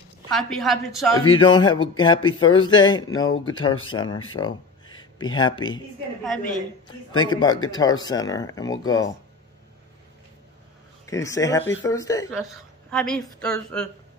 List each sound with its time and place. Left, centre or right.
0.3 s a woman's voice: centre
1.4 s speech: centre
6.2 s a woman's voice: centre
6.9 s speech: centre
11.1 s speech: centre
12.9 s a woman's voice: centre